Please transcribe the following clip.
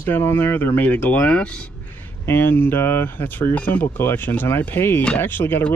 Down on there, they're made of glass, and that's for your thimble collections. And I actually got a